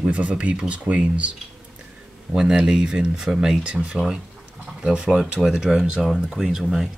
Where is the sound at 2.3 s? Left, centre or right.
Centre.